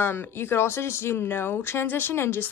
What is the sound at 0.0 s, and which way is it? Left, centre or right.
Speech, left.